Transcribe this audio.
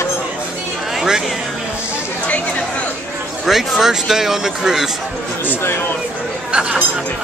Great first day on the cruise. Stay on.